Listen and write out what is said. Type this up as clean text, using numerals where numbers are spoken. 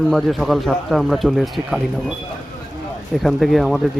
বাজে সকাল 7টা, আমরা চলে এসেছি কালীনগর। এখান থেকে আমাদের।